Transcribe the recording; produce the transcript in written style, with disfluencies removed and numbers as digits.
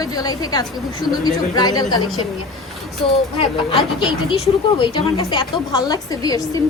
Jewellery থেকে আজকে খুব সুন্দর কিছু ব্রাইডাল কালেকশন নিয়ে। সো ভাই, আজকে কি এইটা দিয়ে শুরু করবো? এটা আমার কাছে এত ভালো লাগছে ভিউয়ার্স।